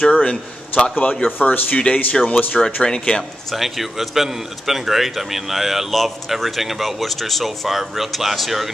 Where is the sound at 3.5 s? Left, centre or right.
Centre.